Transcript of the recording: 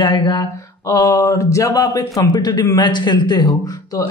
जाएगा। और जब आप एक कॉम्पिटिटिव मैच खेलते हो तो।